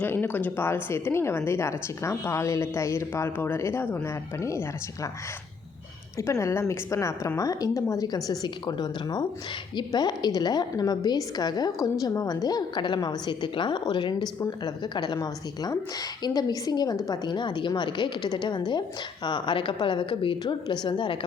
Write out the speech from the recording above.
இன்னும் கொஞ்சம் பால் சேர்த்து நீங்கள் வந்து இதை அரைச்சிக்கலாம். பால் இல்லை தயிர், பால் பவுடர் ஏதாவது ஒன்று ஆட் பண்ணி இதை அரைச்சிக்கலாம். இப்போ நல்லா மிக்ஸ் பண்ண அப்புறமா இந்த மாதிரி கன்சிஸ்டன்சிக்கு கொண்டு வந்துடணும். இப்போ இதில் நம்ம பேஸ்க்காக கொஞ்சமாக வந்து கடலை மாவு சேர்த்துக்கலாம். ஒரு 2 ஸ்பூன் அளவுக்கு கடலை மாவு சேர்க்கலாம். இந்த மிக்சிங்கே வந்து பார்த்திங்கன்னா அதிகமாக இருக்குது. கிட்டத்தட்ட வந்து அரை கப் அளவுக்கு பீட்ரூட் ப்ளஸ் வந்து அரை கப்.